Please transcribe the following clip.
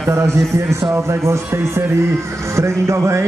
Na razie pierwsza odległość w tej serii treningowej.